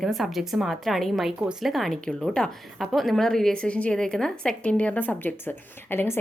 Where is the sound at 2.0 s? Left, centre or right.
Centre.